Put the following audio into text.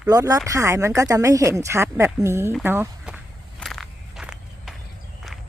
รถแล้วถ่ายมันก็จะไม่เห็นชัดแบบนี้เนาะ